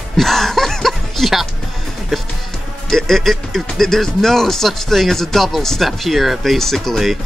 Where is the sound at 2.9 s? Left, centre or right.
Centre.